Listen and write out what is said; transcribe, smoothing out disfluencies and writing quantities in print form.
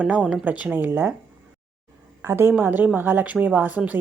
ஒன்றும் பிரச்சனை இல்லை. அதே மாதிரி மகாலட்சுமி வாசம்.